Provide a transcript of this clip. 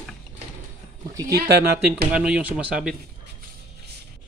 Makikita natin kung ano yung sumasabit.